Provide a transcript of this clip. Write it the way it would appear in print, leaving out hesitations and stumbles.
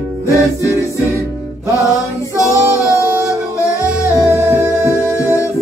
Decir sí tan solo.